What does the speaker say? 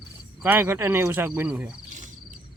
કાંઈ ઘટે નહીં એવું શાક બન્યું છે.